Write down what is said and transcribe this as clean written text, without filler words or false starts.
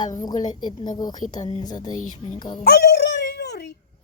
A w ogóle jednego hita nie zadaliśmy nikogo. Ale Rory, Rory!